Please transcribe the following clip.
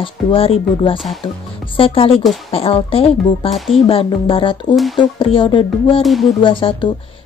2021, sekaligus PLT Bupati Bandung Barat untuk periode 2021.